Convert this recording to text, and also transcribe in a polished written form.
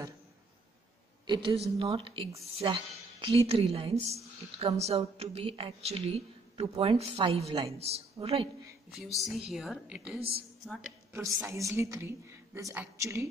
It is not exactly 3 lines, it comes out to be actually 2.5 lines. Alright, if you see here, it is not precisely 3, it is actually